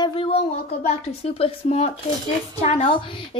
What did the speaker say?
Everyone, welcome back to Super Smart Kids. This channel.